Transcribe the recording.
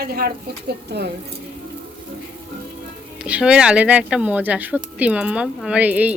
ঝাড়পোছ করতে হবে। এসবের আলাদা একটা মজা সত্যি মাম্মাম। আমার এই।